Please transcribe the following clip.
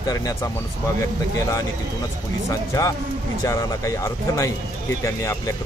करण्याचा मनसुबा व्यक्त केला आणि तिथूनच पोलिसांच्या विचाराला काही अर्थ नाही हे त्यांनी आपल्या.